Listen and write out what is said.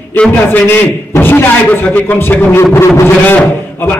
एउटा चाहिँ नि खुसी लागेको छ कि कमसेकम यो कुरो बुझेर अब।